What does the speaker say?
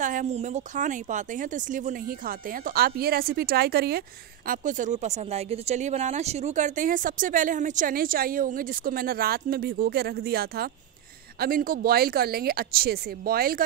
है मुंह में, वो खा नहीं पाते हैं, तो इसलिए वो नहीं खाते हैं। तो आप ये रेसिपी ट्राई करिए, आपको ज़रूर पसंद आएगी। तो चलिए बनाना शुरू करते हैं। सबसे पहले हमें चने चाहिए होंगे, जिसको मैंने रात में भिगो के रख दिया था। अब इनको बॉईल कर लेंगे अच्छे से। बॉईल।